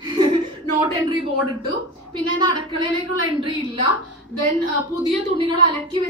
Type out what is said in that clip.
Not entry board ഇട്ടു. പിന്നെ അതിന് അടുക്കളയിലേക്കുള്ള എൻട്രി ഇല്ല. Then പുതിയ തുണികൾ അലക്കി.